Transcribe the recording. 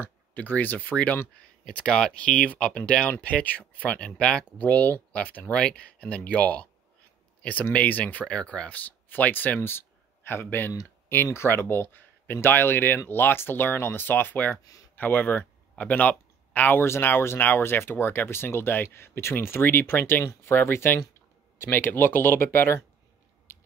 Degrees of freedom. It's got heave up and down, pitch, front and back, roll, left and right, and then yaw. It's amazing for aircrafts. Flight sims have been incredible. Been dialing it in, lots to learn on the software. However, I've been up hours and hours and hours after work every single day between 3D printing for everything to make it look a little bit better.